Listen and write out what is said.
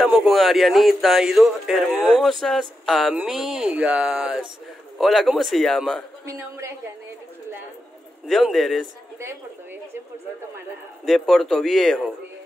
Estamos con Arianita y dos hermosas amigas. Hola, ¿cómo se llama? Mi nombre es Yaneli Chilán. ¿De dónde eres? De Puerto Viejo, 100% Manabí. De Puerto Viejo.